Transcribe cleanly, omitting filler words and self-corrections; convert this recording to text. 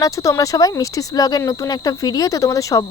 আছো তোমরা সবাই? মিষ্টিস ব্লগের নতুন একটা ভিডিওতে তোমাদের সব।